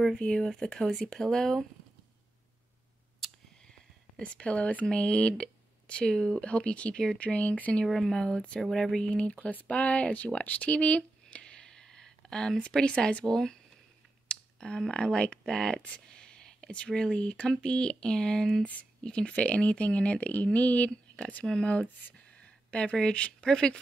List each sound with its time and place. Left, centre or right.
0.2 s speech: centre
3.2 s a sound: centre
4.2 s speech: left
7.8 s speech: centre
8.1 s speech: centre